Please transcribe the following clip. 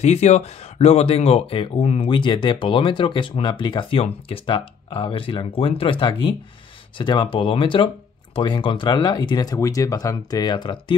Ejercicio. Luego tengo un widget de Podómetro, que es una aplicación que está, a ver si la encuentro, está aquí, se llama Podómetro, podéis encontrarla y tiene este widget bastante atractivo.